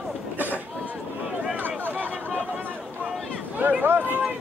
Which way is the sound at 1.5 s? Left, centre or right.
Right.